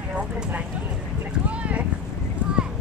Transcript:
Hamilton, 1966.